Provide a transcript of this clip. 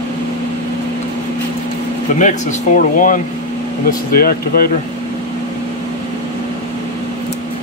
The mix is 4 to 1, and this is the activator.